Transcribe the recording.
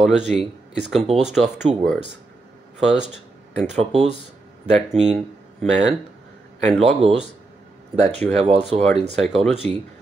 Anthropology is composed of two words. First, anthropos, that mean man, and logos, that you have also heard in psychology,